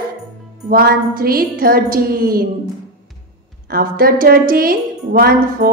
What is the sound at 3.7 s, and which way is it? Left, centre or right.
A woman's voice, right.